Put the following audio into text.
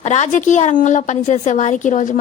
రాజకీయ రంగంలో పనిచేసే వారికి ఈ రోజు